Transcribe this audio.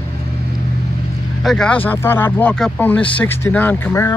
Hey guys, I thought I'd walk up on this 69 Camaro.